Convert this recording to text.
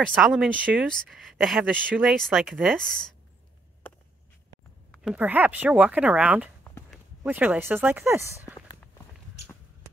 Salomon shoes that have the shoelace like this. And perhaps you're walking around with your laces like this.